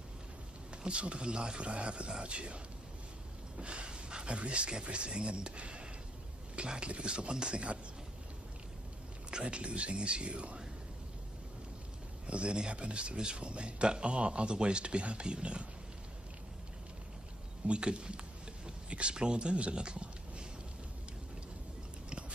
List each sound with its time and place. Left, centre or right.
0.8 s speech: right
9.3 s speech: right
12.3 s speech: right
17.6 s speech: right